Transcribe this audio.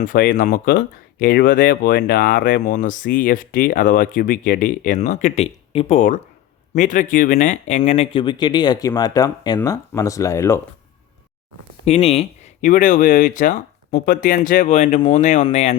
5 നമുക്ക് 70.63 CFT അഥവാ cubic അടി എന്ന് കിട്ടി. ഇപ്പോൾ മീറ്റർ ക്യൂബിനെ എങ്ങനെ ക്യൂബിക് അടി ആക്കി മാറ്റാം എന്ന് മനസ്സിലായല്ലോ. ഇനി ഇവിടെ ഉപയോഗിച്ച 35.315.